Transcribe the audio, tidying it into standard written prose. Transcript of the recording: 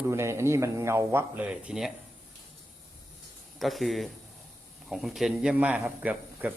ดูในอันนี้มันเงาวับเลยทีเนี้ย ก็คือ ของคุณเคนเยี่ยมมากครับ เกือบเกือบ